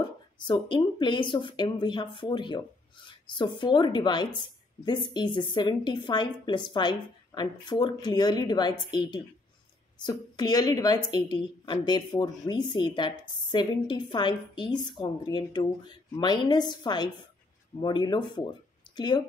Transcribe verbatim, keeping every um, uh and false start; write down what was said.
So in place of m we have four here. So four divides, this is seventy-five plus five, and four clearly divides eighty. So clearly divides eighty, and therefore we say that seventy-five is congruent to minus five modulo four. Clear?